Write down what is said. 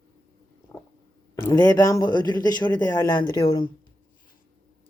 Ve ben bu ödülü de şöyle değerlendiriyorum.